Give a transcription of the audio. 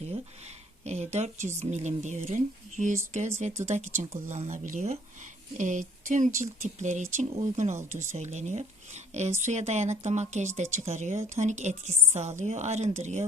Suyu. 400 milim bir ürün. Yüz, göz ve dudak için kullanılabiliyor. Tüm cilt tipleri için uygun olduğu söyleniyor. Suya dayanıklı makyajı da çıkarıyor. Tonik etkisi sağlıyor. Arındırıyor.